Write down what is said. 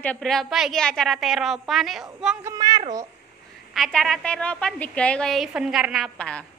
Ada berapa iki acara teropan wong kemaruk. Acara teropan digawe kaya event karnaval.